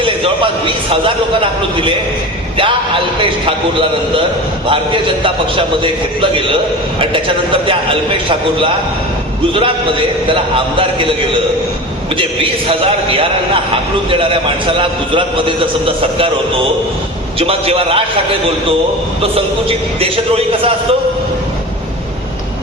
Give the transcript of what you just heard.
दिले, जवळपास 20,000 लोकांना हाकलून दिले. त्या अल्पेश ठाकूरला नंतर भारतीय जनता पक्षामध्ये घेतलं गेलं आणि त्याच्यानंतर त्या अल्पेश ठाकूरला गुजरातमध्ये त्याला आमदार केलं गेलं. म्हणजे 20,000 बिहारांना हाकलून देणाऱ्या माणसाला गुजरातमध्ये जर समजा सत्कार होतो, जेव्हा जेव्हा राज ठाकरे बोलतो तो संकुचित देशद्रोही कसा असतो?